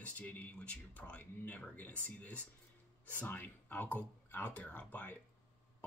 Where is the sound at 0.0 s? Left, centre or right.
Left.